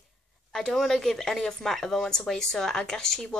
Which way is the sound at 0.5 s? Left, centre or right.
Centre.